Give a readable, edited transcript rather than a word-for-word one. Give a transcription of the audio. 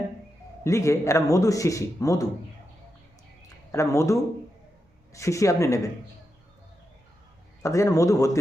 লিখে একটা মধুর শিশি, একটা মধু শিশি আপনি নেবেন, তাতে যেন মধু ভর্তি।